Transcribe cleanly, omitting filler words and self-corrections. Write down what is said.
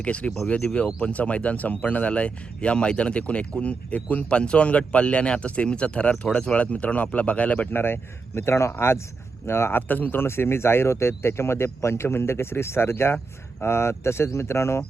केसरी भव्य दिव्य ओपनचं मैदान संपन्न झालं आहे. या मैदानात एकूण एकूण एकूण 55 गट पडले आणि आता सेमीचा थरार थोड्याच वेळात मित्रांनो आपला बघायला भेटणार आहे. मित्रांनो, आज आत्ताच मित्रांनो सेमी जाहीर होते. त्याच्यामध्ये पंचम हिंद केसरी सर्जा, तसेच मित्रांनो.